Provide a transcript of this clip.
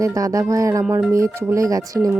দাদা ভাই আর আমার মেয়ে চলে গেছে।